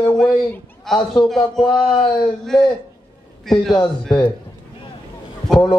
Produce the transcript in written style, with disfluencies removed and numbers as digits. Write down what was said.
Wayne a suka kwale Petersburg. Polo.